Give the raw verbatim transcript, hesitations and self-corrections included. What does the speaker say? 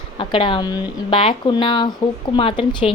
అక్కడ బ్యాక్ ఉన్న హుక్ మాత్రం చేంజ్.